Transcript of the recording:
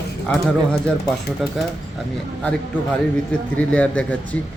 18,500 টাকা। আমি আরেকটু ভারীর ভিতরে 3 লেয়ার দেখাচ্ছি।